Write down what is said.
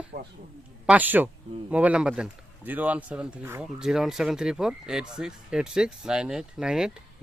500। Mobile number then. 01734 01734 86 86 98 98।